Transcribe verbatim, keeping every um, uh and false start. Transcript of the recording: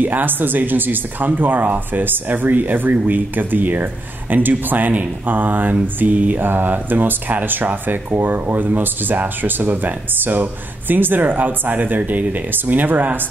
We ask those agencies to come to our office every every week of the year and do planning on the uh, the most catastrophic or, or the most disastrous of events. So things that are outside of their day-to-day. So we never ask